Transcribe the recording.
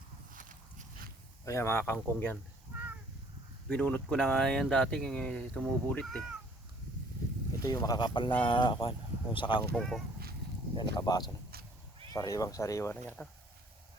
Ayan, mga kangkong yan. Binunot ko na nga yan dati, eh, tumubo ulit eh. Ito yung makakapal na yung sa kangkong ko. Yan, nakabasa na. Sariwang sariwa na yata.